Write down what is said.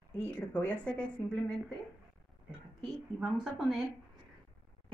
Y lo que voy a hacer es simplemente aquí y vamos a poner.